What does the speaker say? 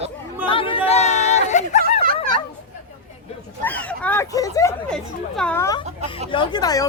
마그네. 아, 개재밌네 진짜. 여기다 여기.